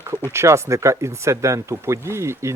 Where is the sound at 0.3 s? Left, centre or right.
Right.